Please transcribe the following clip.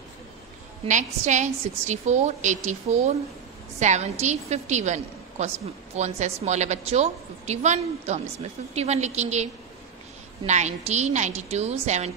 Next है 64, 84, 70, 51। कौन सा स्मॉल है बच्चों? 51, तो हम इसमें 51 लिखेंगे। 90, 92, 70।